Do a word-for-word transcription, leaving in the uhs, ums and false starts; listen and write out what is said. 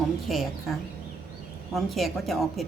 อมแขกค่ะ หอมแขกก็จะออกเผ็ด